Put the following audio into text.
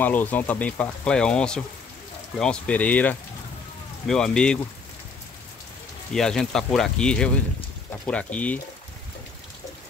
Alôzão também para Cleôncio, Cleôncio Pereira, meu amigo. E a gente tá por aqui, tá por aqui.